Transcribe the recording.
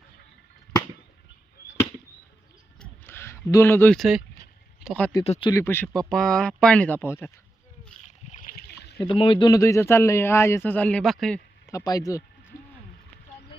दोन धुयचंय तो का तिथं चुलीपाशी पप्पा पाणी तापवतात. तिथं मम्मी दोन धुईचं चाललंय, आजीचं चाललंय भाकरी थापायचं.